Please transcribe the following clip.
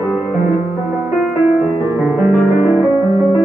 (no speech)